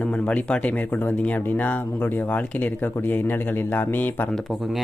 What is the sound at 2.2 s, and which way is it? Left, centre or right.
Speech, left.